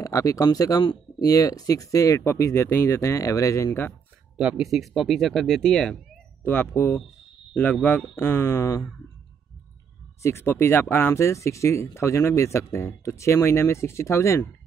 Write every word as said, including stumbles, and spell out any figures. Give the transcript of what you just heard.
आपकी कम से कम ये सिक्स से एट पपीज़ देते ही देते हैं, एवरेज है इनका। तो आपकी सिक्स पपीज़ अगर देती है तो आपको लगभग सिक्स पपीज़ आप आराम से सिक्सटी थाउजेंड में बेच सकते हैं। तो छः महीने में सिक्सटी थाउजेंड।